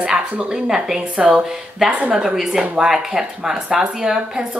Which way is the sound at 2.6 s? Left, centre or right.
Right.